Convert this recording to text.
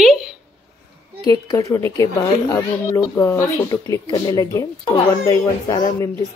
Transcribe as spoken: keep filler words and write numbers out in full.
Cake cut होने के बाद अब हम लोग फोटो क्लिक करने लगे, तो one by one सारा मेमोरीज।